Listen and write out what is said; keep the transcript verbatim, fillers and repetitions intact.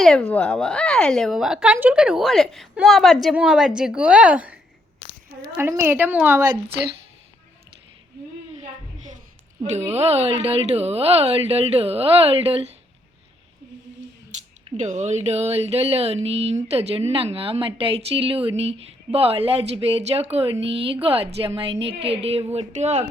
বাবা, আলে বাবা, কান চুলকানি, ওলে মোয়া বাজছে, মোয়া বাজছে গো, মানে মেয়েটা মোয়া বাজছে। ডোল ডোল ডোল ডোল ডোল ডোল ডোল ডোল ডোলনি, তোজন নাঙা মাটাই চিলুনি, বল আসবে যখনই গজামাই নেকে দেব।